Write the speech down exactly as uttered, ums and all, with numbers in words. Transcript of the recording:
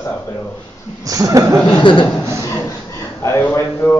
Pero ha devuelto.